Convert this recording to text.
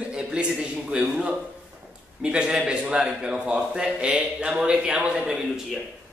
E Play 751. Mi piacerebbe suonare il pianoforte e l'amore che amo sempre per Lucia.